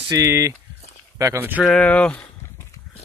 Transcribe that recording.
See, back on the trail.